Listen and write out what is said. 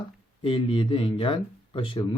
57 engel aşılmış.